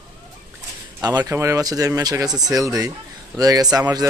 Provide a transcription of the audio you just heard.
আমার খামারের বাচ্চা যে আমি মানুষের কাছে সেল দিই, দেখা গেছে আমার যে।